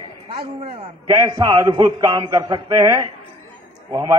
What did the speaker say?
कैसा अद्भुत काम कर सकते हैं, वो हमारे।